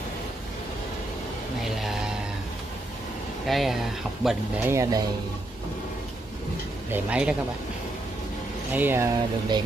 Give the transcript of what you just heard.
Này là cái hộc bình để đề máy đó các bạn. Cái đường điện.